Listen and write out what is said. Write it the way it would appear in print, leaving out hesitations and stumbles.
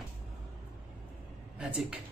Magic.